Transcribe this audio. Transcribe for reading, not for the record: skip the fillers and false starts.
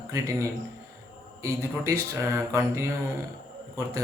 Creatinine, এই দুটো test continue করতে।